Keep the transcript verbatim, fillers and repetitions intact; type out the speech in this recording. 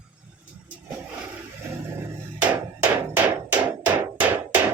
(no speech)